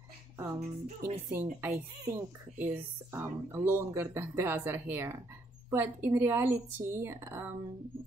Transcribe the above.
Anything I think is longer than the other hair. But in reality,